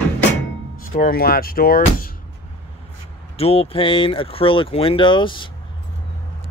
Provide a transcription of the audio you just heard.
Storm latch doors, dual pane acrylic windows.